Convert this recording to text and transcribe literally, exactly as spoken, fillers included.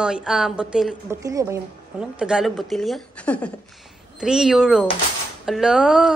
Um, botil, botilya ba yung, ano? Tagalog, botilya? three euro. Hello.